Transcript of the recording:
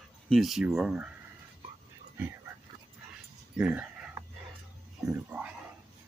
Yes, you are. Here. Here. Here you are.